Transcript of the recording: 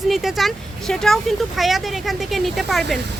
নিতে চান সেটাও কিন্তু ভাইয়াদের এখান থেকে নিতে পারবেন।